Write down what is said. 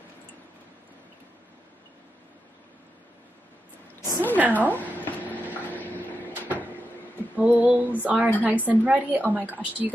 So now the bowls are nice and ready. Oh my gosh, do you